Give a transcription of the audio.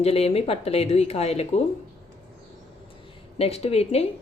గింజలు ఏమీ పట్టలేదు ఈ కాయలకు. నెక్స్ట్ వీటిని